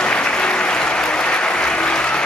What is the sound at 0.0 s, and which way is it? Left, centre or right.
Applause, centre.